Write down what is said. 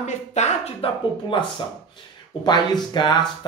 Metade da população. O país gasta